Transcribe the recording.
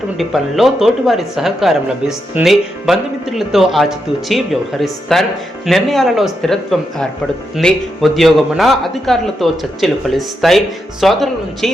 పనుల్లో తోటివారి సహకారం లభిస్తుంది. బంధుమిత్రులతో ఆచితూచి వ్యవహరిస్తారు. నిర్ణయాలలో స్థిరత్వం ఏర్పడుతుంది. ఉద్యోగమున అధికారులతో చర్చలు ఫలిస్తాయి. సోదరుల నుంచి